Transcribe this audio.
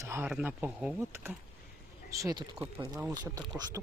Гарна погодка. Що я тут купила? Ось таку штуку.